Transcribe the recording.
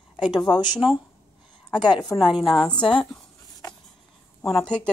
A devotional. I got it for 99 cents. When I picked it